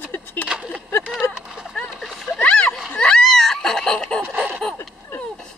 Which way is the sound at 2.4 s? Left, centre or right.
Centre.